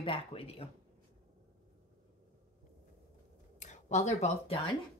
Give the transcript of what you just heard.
Back with you. Well, they're both done.